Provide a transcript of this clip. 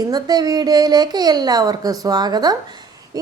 ഇന്നത്തെ വീഡിയോയിലേക്ക് എല്ലാവർക്കും സ്വാഗതം.